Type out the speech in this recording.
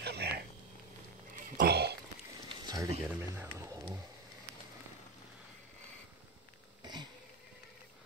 Come here. Oh, it's hard to get him in that little hole.